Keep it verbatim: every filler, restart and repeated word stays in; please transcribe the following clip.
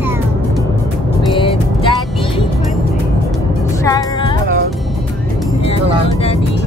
With Daddy, Shara. Hello. Yeah, hello, Daddy.